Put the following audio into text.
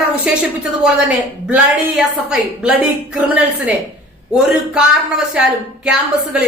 വിശേഷിപ്പിച്ചതുപോലെ തന്നെ bloody SFI, bloody ക്രിമിനൽസിനെ ഒരു കാരണവശാലും ക്യാമ്പസുകളിൽ.